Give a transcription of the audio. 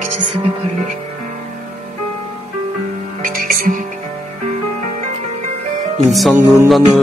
İçin sebep arıyorum. Bir tek sebep. İnsanlığından.